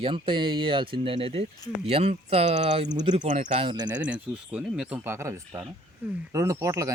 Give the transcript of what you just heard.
ఎంత వేయాల్సింది అనేది, ఎంత ముదిరిపోయిన కాయలు అనేది నేను చూసుకొని మితం పాకరం ఇస్తాను. 2 పూటలు.